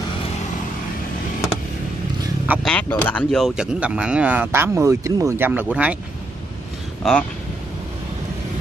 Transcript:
Ốc ác đồ là ảnh vô chuẩn tầm khoảng 80-90% là của Thái. Đó.